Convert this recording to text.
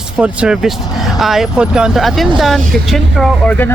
Food service, food counter attendant, kitchen crew, or ganun.